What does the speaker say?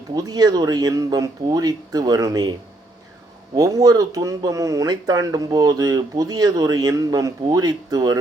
புதியதொரு இன்பம் பூரித்து வருமே. ஒவ்வொரு துன்பமும் உனை தாண்டும் போது புதியதொரு இன்பம் பூரித்து வரும்.